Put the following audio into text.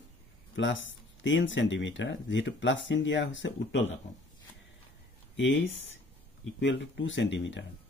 Plus 10 centimetre, যিহেতু plus চিন দিয়া হৈছে, উত্তল দাপোন। H equal to 2 centimetre.